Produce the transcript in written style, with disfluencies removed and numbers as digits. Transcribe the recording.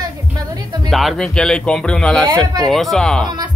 Madurito, mira. Darwin, que le compre uno a las esposas.